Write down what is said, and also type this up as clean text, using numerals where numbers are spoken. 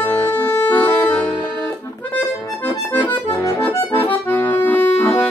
(no speech)